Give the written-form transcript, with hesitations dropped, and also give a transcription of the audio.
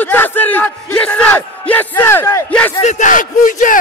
Czas, Erik! Jeszcze! Jeszcze! Jeszcze tak pójdzie!